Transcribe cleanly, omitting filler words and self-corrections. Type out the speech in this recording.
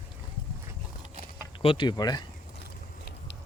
ગોતવી પડે.